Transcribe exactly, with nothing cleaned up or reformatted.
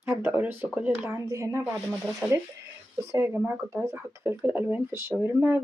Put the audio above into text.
هبدأ ارص كل اللي عندي هنا بعد ما اتغسلت. بصوا يا جماعة، كنت عايزه أحط فلفل ألوان في الشاورما.